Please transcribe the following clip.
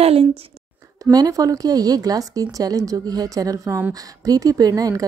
Challenge. तो मैंने follow किया ये glass skin challenge जो कि है चैनल फ्रॉम प्रीति प्रेरणा। इनका।